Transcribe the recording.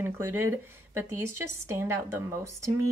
Included, but these just stand out the most to me.